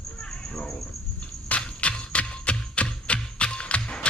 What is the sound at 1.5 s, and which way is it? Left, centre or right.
Music, left.